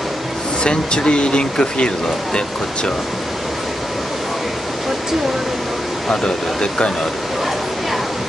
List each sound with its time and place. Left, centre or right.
0.7 s speech: left
6.0 s speech: left